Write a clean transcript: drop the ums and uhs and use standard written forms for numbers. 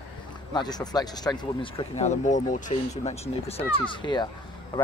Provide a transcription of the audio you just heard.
And that just reflects the strength of women's cricket now. The more and more teams, we mentioned new facilities here.